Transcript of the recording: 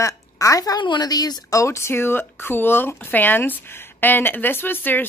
I found one of these O2 Cool fans, and this was their